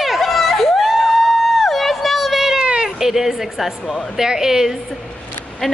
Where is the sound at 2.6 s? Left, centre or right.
Centre.